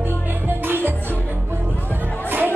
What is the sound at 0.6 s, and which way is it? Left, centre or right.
Music, right.